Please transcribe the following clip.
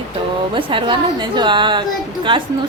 તો બસ સારું હાલો ને. જો આ કાચનું.